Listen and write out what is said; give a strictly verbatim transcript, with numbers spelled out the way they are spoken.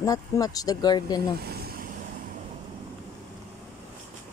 Not much the garden, no.